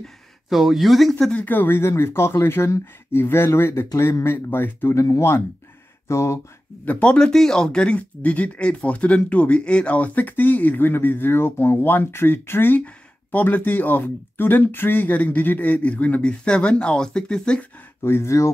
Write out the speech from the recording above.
So using statistical reason with calculation, evaluate the claim made by student 1. So the probability of getting digit 8 for student 2 will be 8 out of 60 is going to be 0.133. Probability of student 3 getting digit 8 is going to be 7 out of 66, so it's 0.